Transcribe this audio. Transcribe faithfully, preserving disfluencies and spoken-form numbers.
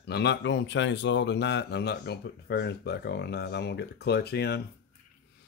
And I'm not gonna change the oil tonight, and I'm not gonna put the fairings back on tonight. I'm gonna get the clutch in.